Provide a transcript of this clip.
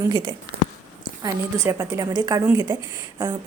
घेते आणि दुसऱ्या पातेल्यामध्ये काढून घेते.